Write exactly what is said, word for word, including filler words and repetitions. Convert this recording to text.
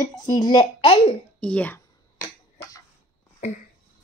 Lille L. Ja.